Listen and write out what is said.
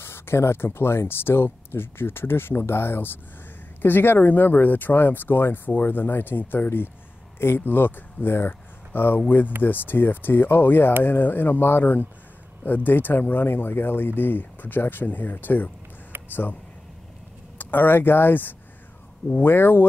Cannot complain. Still, your traditional dials. Because you got to remember that Triumph's going for the 1938 look there with this TFT. Oh yeah, in a modern daytime running like LED projection here too. So, all right guys, where would